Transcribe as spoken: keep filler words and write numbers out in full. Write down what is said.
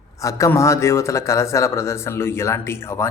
అక్క మహాదేవతల కళాశాల ప్రదర్శనలు ఎలాంటి అవాంఛ.